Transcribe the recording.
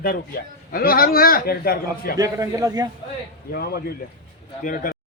18 રૂપિયા. હલો, સારું હે. 13 18 રૂપિયા. બે કટાણ કેટલા થયા? આમાં જોઈ લે, 13 18.